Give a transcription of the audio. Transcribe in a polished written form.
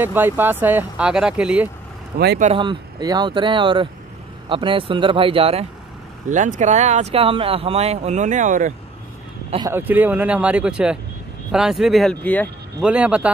एक बाईपास है आगरा के लिए, वहीं पर हम यहाँ उतरे हैं और अपने सुंदर भाई जा रहे हैं। लंच कराया आज का हमें उन्होंने, और एक्चुअली उन्होंने हमारी कुछ फाइनेंशियली भी हेल्प की है। बोले हैं बता।